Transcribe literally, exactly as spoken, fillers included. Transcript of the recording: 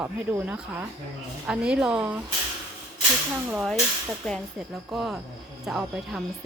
อบให้ดูนะคะ อันนี้รอ ที่ช่างร้อยตะแกรงเสร็จแล้วก็จะเอาไปทำ